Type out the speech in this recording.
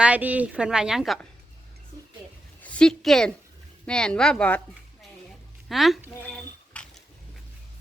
ายดีเพิ่นว่าหยังก็ ซิกเกนแม่นว่าบอด แม่ ฮะ แม่น.